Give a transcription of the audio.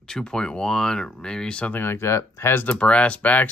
2.1 or maybe something like that. Has the brass back.